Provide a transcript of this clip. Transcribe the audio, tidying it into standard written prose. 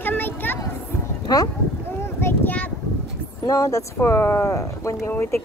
Can my cups? Huh? I want my cup. No, that's for when we take.